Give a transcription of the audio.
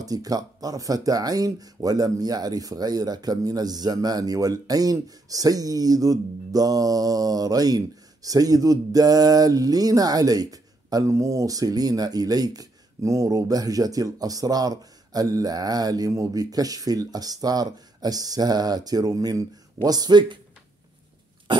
طرفة عين، ولم يعرف غيرك من الزمان والأين. سيد الدارين، سيد الدالين عليك، الموصلين إليك، نور بهجة الأسرار، العالم بكشف الأستار، الساتر من وصفك.